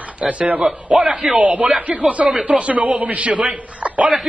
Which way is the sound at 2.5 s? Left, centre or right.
Right.